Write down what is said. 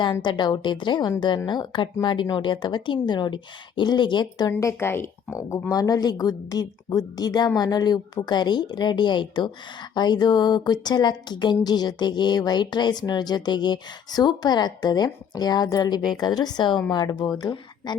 ಅಂತ ಡೌಟ್ ಇದ್ದರೆ ಒಂದನ್ನು ಕಟ್ ಮಾಡಿ ನೋಡಿ ಅಥವಾ ತಿಂದು ನೋಡಿ. ಇಲ್ಲಿಗೆ ತೊಂಡೆಕಾಯಿ ಮನೊಲಿ ಗುದ್ದಿದ ಮನೊಲಿ ಉಪ್ಪು ಕರಿ ರೆಡಿ ಆಯಿತು. ಇದು ಕುಚ್ಚಲಕ್ಕಿ ಗಂಜಿ ಜೊತೆಗೆ, ವೈಟ್ ರೈಸ್ನ ಜೊತೆಗೆ ಸೂಪರ್ ಆಗ್ತದೆ. ಯಾವುದ್ರಲ್ಲಿ ಬೇಕಾದರೂ ಸರ್ವ್ ಮಾಡ್ಬೋದು.